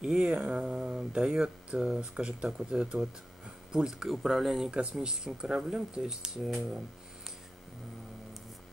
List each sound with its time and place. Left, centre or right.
0.2 s speech: right
4.1 s speech: centre
4.6 s speech: centre